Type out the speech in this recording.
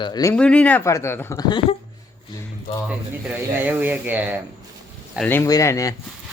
લીંબુ નહીં ના પાડતો હતો. મિત્રો, એમાં એવું છે કે આ લીંબુ રહ્યા ને.